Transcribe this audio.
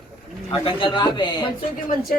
Archangel Rabe. Mansuki Manche.